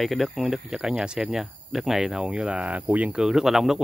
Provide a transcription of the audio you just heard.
Cái đất cho cả nhà xem nha. Đất này hầu như là khu dân cư rất là đông đúc.